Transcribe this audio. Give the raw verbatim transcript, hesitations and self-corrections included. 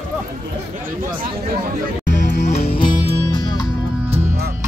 (no speech)